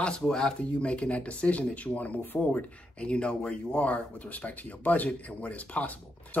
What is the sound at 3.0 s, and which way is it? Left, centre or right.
Speech, left.